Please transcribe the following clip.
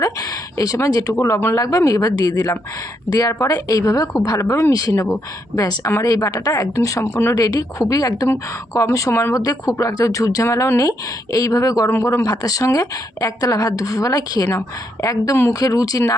এই সময় যেটুকু লবণ লাগবে আমি এবার দিয়ে দিলাম। দেওয়ার পরে এইভাবে খুব ভালোভাবে মিশিয়ে নেবো। ব্যাস, আমার এই বাটাটা একদম সম্পূর্ণ রেডি। খুবই একদম কম সময়ের মধ্যে, খুব একটা ঝুটঝামেলাও নেই। এইভাবে গরম গরম ভাতের সঙ্গে একতলা ভাত দুপুরবেলায় খেয়ে নাও, একদম মুখে রুচি না।